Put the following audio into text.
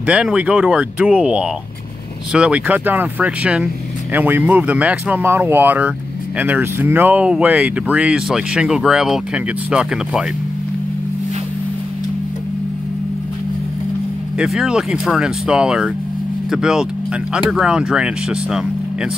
Then we go to our DuoWall so that we cut down on friction and we move the maximum amount of water, and there's no way debris like shingle gravel can get stuck in the pipe. If you're looking for an installer to build an underground drainage system in